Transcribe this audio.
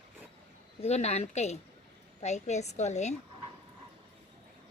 ఇదిగోండి ఆనపకాయ పైకి వేసుకోవాలి.